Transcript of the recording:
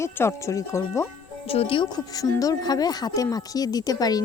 চচ্চড়ি করব। যদিও খুব সুন্দরভাবে হাতে মাখিয়ে দিতে পারি।